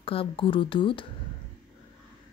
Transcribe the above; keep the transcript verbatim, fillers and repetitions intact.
Cup গুঁড়ো দুধ।